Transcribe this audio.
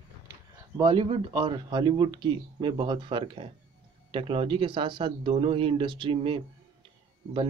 बॉलीवुड और हॉलीवुड की में बहुत फ़र्क है। टेक्नोलॉजी के साथ साथ दोनों ही इंडस्ट्री में।